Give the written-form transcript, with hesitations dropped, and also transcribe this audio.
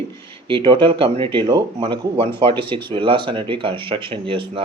ఈ టోటల్ కమ్యూనిటీలో మనకు 146 విల్లాస్ అనేటివి కన్స్ట్రక్షన్ చేస్తున్నారు.